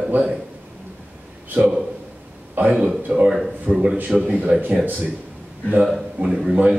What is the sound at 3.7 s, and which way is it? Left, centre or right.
Speech, centre.